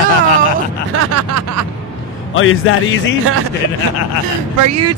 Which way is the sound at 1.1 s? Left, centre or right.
Right.